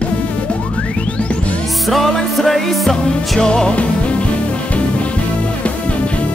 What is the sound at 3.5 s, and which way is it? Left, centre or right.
Music, left.